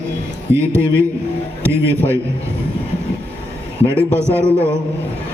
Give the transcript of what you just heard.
ETV, TV5 నడి బజారులో.